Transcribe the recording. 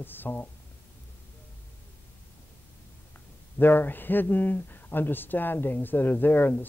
Salt. There are hidden understandings that are there in the